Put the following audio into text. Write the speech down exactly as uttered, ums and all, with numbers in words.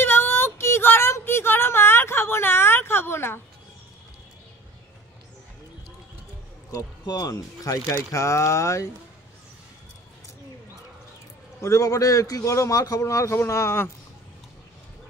বাবু কি গরম, কি গরম, আর খাবো না, আর খাবো না। কখন খাই খাই খাই। ওরে বাবা রে, কি গরম, আর খাবো না, আর খাবো না।